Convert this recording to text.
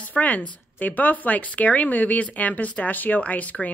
Friends. They both like scary movies and pistachio ice cream.